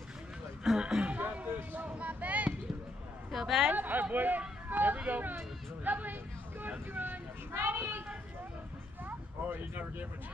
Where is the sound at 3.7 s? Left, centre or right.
Right.